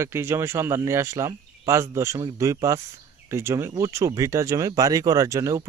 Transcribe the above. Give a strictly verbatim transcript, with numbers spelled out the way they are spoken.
একটি জমি সন্ধান নিয়ে আসলাম, পাঁচ দশমিক দুই পাঁচ একটি জমি, উঁচু ভিটা জমি, বাড়ি করার জন্য।